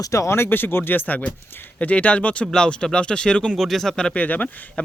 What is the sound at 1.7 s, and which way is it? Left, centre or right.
Speech, left.